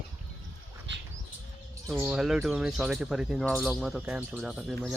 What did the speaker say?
તો hello YouTube, સ્વાગત છે ફરીથી નવા વ્લોગમાં. તો કેમ છો બધા? તમે મજા?